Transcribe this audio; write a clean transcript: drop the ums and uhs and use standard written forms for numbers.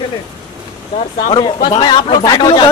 Sir सामने बस भाई आप लोग साइड हो जाओ।